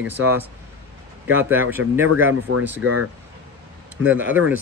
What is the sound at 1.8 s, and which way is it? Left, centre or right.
Speech, right.